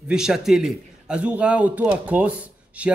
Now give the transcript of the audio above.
ושתה ליה. אז הוא ראה אותו הכוס.